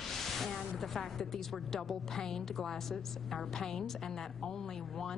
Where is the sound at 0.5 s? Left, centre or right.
Centre.